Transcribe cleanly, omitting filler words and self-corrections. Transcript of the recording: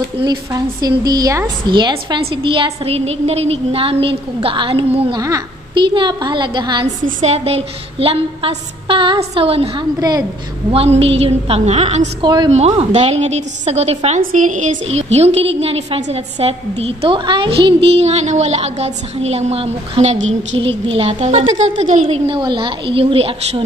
Ni Francine Diaz. Yes, Francine Diaz, rinig na rinig namin kung gaano mo nga pinapahalagahan si Seth dahil lampas pa sa 101 million pa nga ang score mo. Dahil nga dito sa sagot ni Francine is yung kilig nga ni Francine at Seth dito ay hindi nga nawala agad sa kanilang mga mukha. Naging kilig nila. Matagal-tagal ring nawala yung reaksyon.